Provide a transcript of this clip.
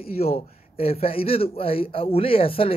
Iyo faa'iidada uu leeyahay salli.